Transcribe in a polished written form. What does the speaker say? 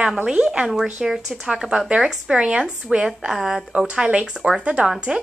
Family, and we're here to talk about their experience with Otay Lakes Orthodontic.